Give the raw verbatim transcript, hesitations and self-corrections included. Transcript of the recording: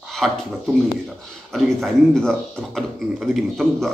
ꯍꯥꯠꯈꯤꯕ ꯇꯨꯝꯂꯤꯉꯩꯗ ꯑꯗꯨꯒꯤ ꯇꯥꯏꯃꯤꯡꯗꯨꯗ ꯑꯗꯨꯒꯤ ꯃꯇꯝꯗꯨꯗ꯫